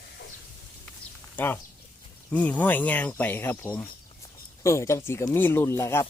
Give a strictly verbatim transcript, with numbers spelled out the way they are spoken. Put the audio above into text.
อ้าว มีห้อยยางไปครับผม เออจังสีก็มีรุ่นละครับ